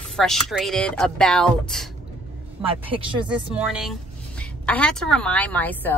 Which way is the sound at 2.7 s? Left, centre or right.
Centre.